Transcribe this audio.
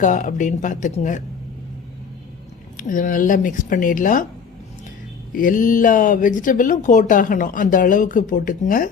அப்படின்னு பார்த்துக்குங்க. இதை நல்லா மிக்ஸ் பண்ணிடலாம். எல்லா வெஜிடபிளும் கோட் ஆகணும், அந்த அளவுக்கு போட்டுக்குங்க.